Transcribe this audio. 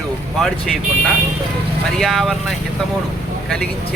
పాడు చేయకుండా పర్యావరణ హితమును కలిగించే.